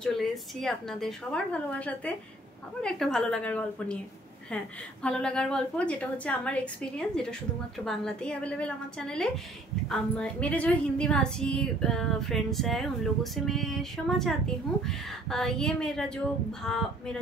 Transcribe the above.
চলে এসেছি আপনাদের সবার ভালোবাসাতে আবার একটা ভালো লাগার গল্প নিয়ে। হ্যাঁ, ভালো লাগার গল্প যেটা হচ্ছে আমার এক্সপিরিয়েন্স, যেটা শুধুমাত্র বাংলাতেই অ্যাভেলেবেল আমার চ্যানেলে। मेरे जो हिंदी भाषी फ्रेंड्स हैं उन लोगों से मैं क्षमा चाहती हूँ। ये मेरा जो भाव, मेरा।